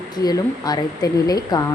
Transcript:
கியலும் அரைத்தநிலை.